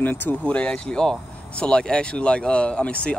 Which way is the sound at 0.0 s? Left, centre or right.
Left.